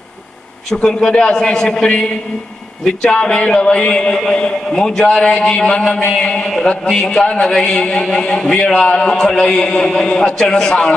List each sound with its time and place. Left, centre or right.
0.7 s a man's voice: centre
3.2 s a man's voice: left